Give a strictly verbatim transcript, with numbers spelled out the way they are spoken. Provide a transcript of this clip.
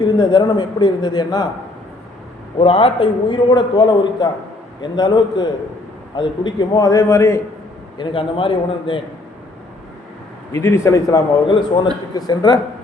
இருந்த தருணம் எப்படி இருந்தது என்ன, ஒரு ஆட்டை உயிரோட தோலை உரித்தா எந்த அளவுக்கு அது துடிக்குமோ அதே மாதிரி எனக்கு அந்த மாதிரி உணர்ந்தேன். இத்ரிஸ் அலைஹிஸ்ஸலாம் அவர்கள் சோனத்துக்கு சென்ற.